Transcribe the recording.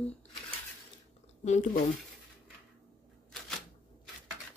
Muito bom.